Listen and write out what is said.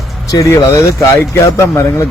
ചെടികൾ, അതായത് കായ്ക്കാത്ത മരങ്ങൾ.